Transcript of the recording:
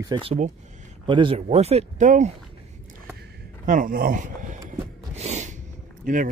Fixable. But is it worth it though? I don't know. You never